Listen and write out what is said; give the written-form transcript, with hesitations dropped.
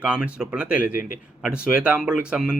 Comments రూపంలో తెలియజేయండి. అటు శ్వేతాంబులకు సంబంధించి.